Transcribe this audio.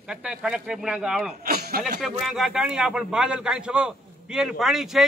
कत्ते collector मुणांग आवणो। Collector मुणांग आताणी आपण बादल काई छको, पियेन पाणी छे।